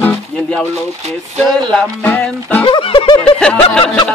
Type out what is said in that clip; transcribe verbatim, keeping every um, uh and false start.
Y el diablo que se lamenta.